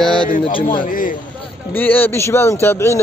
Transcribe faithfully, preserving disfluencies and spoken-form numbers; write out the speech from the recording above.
من الجمال. بي بي شباب متابعين.